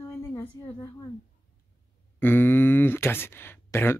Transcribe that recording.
No venden así, ¿verdad, Juan? Casi. Pero.